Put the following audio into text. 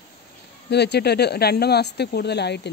ഇത് വെച്ചിട്ടൊരു 2 മാസത്തിൽ കൂടുതലായിട്ടില്ല.